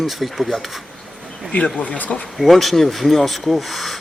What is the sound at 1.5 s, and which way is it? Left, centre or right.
Speech, left.